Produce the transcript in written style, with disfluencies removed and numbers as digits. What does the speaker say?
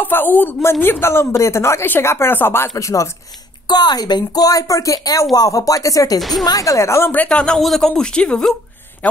Alfa, o maníaco da lambreta, na hora que ele chegar perto da sua base, Platinovski, corre, bem, corre, porque é o Alfa, pode ter certeza. E mais, galera, a lambreta ela não usa combustível, viu?